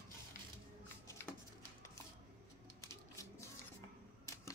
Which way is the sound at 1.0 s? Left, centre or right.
Centre.